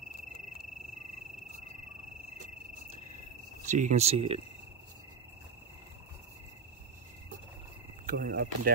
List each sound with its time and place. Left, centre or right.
3.6 s speech: right
8.1 s speech: right